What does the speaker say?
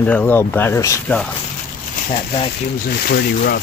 A little better stuff. That vacuum's in pretty rough.